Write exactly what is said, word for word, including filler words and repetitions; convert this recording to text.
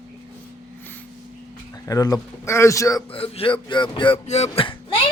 ไอ้โดนหลบเอ้ยเชิบเชิบเชิบเชิบเชิบ